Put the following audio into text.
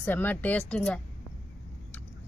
செம்ம டேஸ்ட்டுங்க.